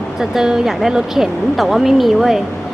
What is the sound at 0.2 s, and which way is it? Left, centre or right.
Speech, centre.